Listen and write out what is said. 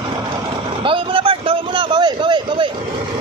Bawi muna, Bart! Bawi muna! Bawi! Bawi! Bawi!